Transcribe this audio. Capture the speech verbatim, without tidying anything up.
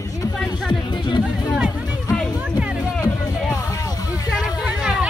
He's like trying to figure this out. Let me look at him. He's trying to figure out.